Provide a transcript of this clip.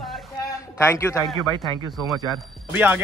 Thank you भाई, thank you so much यार। अभी आ गया।